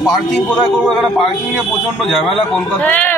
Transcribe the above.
Parking কোথায় করবো? এখানে পার্কিং নিয়ে প্রচন্ড ঝামেলা কলকাতা। হ্যাঁ।